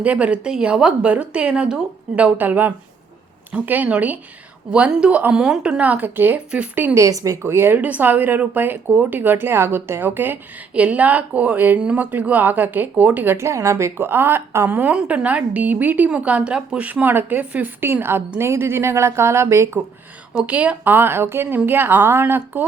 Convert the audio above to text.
ಬರುತ್ತೆ. ಯಾವಾಗ ಬರುತ್ತೆ ಅನ್ನೋದು ಡೌಟ್ ಅಲ್ವಾ? ಓಕೆ, ನೋಡಿ, ಒಂದು ಅಮೌಂಟನ್ನು ಹಾಕೋಕ್ಕೆ 15 ಡೇಸ್ ಬೇಕು. 2000 ರೂಪಾಯಿ ಕೋಟಿಗಟ್ಟಲೆ ಆಗುತ್ತೆ. ಓಕೆ, ಎಲ್ಲ ಹೆಣ್ಮಕ್ಳಿಗೂ ಹಾಕೋಕ್ಕೆ ಕೋಟಿಗಟ್ಟಲೆ ಹಣ ಬೇಕು. ಆ ಅಮೌಂಟನ್ನು DBT ಮುಖಾಂತರ ಪುಷ್ ಮಾಡೋಕ್ಕೆ 15 ದಿನಗಳ ಕಾಲ ಬೇಕು. ಓಕೆ, ನಿಮಗೆ ಆ ಹಣಕ್ಕೂ.